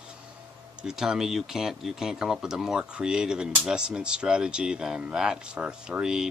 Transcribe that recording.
You tell me you can't come up with a more creative investment strategy than that for 3